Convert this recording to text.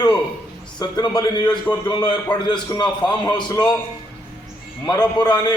సత్తెనపల్లి నియోజకవర్గంలో ఏర్పాటు చేసుకున్న ఫామ్ హౌస్లో మరపురాని